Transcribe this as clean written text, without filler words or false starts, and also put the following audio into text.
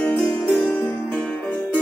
(no speech)